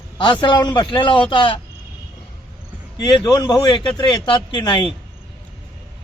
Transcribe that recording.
आस लावून बसलेला होता की हे दोन भाऊ एकत्र येतात की नाही.